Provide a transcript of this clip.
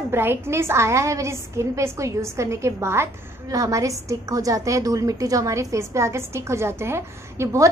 Brightness आया है मेरी स्किन पे इसको यूज़ करने के बाद। हमारे स्टिक हो जाते हैं, धूल मिट्टी जो हमारे फेस पे आके स्टिक हो जाते हैं, ये बहुत।